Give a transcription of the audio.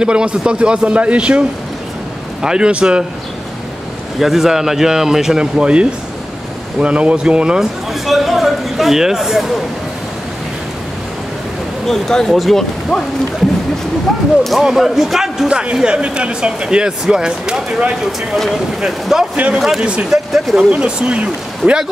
Anybody wants to talk to us on that issue? How you doing, sir? You guys, these are Nigerian Mission employees. Wanna know what's going on? Yes. No, you can't. What's going on? No, you can't. No, you can't do that here. Let me tell you something. Yes, go ahead. You have the right to film whatever you want to film. Don't film. You can't do. Take it away. I'm going to sue you. We are.